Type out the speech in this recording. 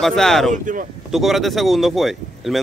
Pasaron. Tú cobraste segundo, fue. El